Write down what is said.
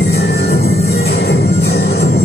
(no speech)